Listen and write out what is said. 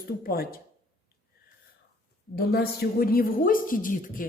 Виступати. До нас сьогодні в гості, дітки.